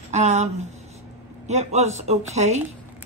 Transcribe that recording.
It was okay.